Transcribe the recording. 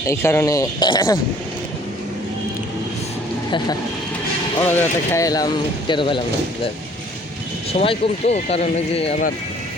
এই কারণে অন্য জায়গাতে খাই এলাম, টেরও পেলাম না। সময় কম তো, কারণ ওই যে আবার।